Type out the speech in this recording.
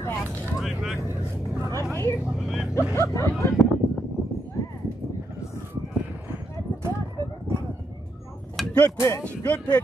Good pitch. Good pitch.